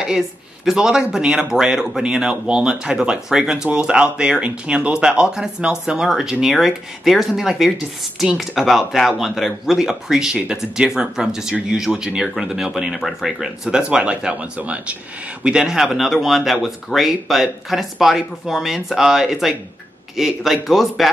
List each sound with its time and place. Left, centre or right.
0.7 s speech: centre
13.7 s speech: centre